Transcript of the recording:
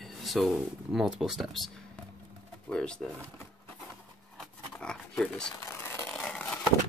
So multiple steps. Where's the... Ah, here it is.